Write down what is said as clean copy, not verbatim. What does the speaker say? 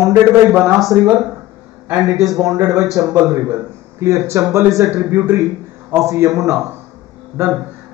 Bounded by Banas River and it is bounded by Chambal River. Clear? Chambal is a tributary of Yamuna. Done.